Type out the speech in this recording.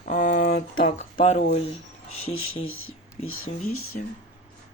Так, пароль 6688.